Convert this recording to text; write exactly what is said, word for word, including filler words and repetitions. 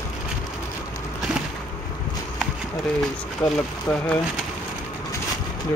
अरे इसका लगता है जो।